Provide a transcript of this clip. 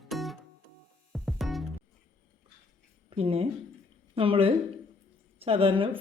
പിന്നെ നമ്മൾ സാധാരണ.